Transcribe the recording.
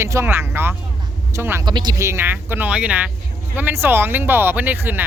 เป็นช่วงหลังเนาะ ช่วงหลังก็ไม่กี่เพลงนะ ก็น้อยอยู่นะ ว่ามันสองหนึ่งบ่อเพิ่นได้ขึ้นน่ะ